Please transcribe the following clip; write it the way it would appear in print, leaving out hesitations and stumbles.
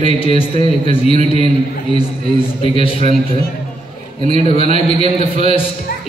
చేస్తే, because unity is biggest strength. ఎందుకంటే when I became the first.